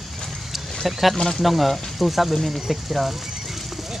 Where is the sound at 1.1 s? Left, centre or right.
Centre.